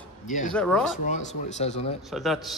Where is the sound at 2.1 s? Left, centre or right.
Centre.